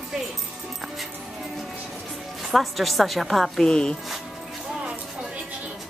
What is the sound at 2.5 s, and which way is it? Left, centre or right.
A woman's voice, centre.